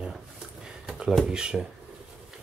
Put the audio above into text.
Klawiszy.